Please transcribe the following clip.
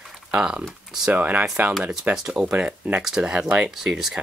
And I found that it's best to open it next to the headlight, so you just kind